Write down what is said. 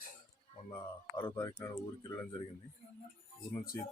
మొన్న 6వ తారీఖు నాడు ఊరికి వెళ్ళడం జరిగింది. ఊరు నుంచి.